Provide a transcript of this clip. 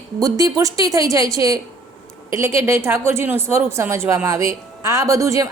બુદ્ધિ પુષ્ટિ થઈ જાય છે, એટલે કે ઠાકોરજીનું સ્વરૂપ સમજવામાં આવે. આ બધું જેમ.